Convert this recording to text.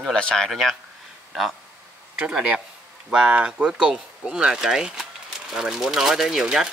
Như là xài thôi nha. Đó, rất là đẹp. Và cuối cùng cũng là cái mà mình muốn nói tới nhiều nhất.